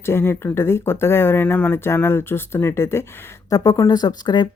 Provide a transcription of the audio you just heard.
చేసినట్టుంటుంది. కొత్తగా ఎవరైనా మన ఛానల్ చూస్తున్నట్టయితే తప్పకుండా సబ్స్క్రైబ్.